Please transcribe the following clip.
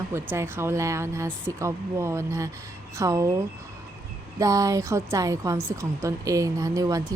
หัวใจเขาแล้วนะคะ Six of Wands นะคะเขา ได้เข้าใจความรู้สึกของตนเองนะคะในวันที่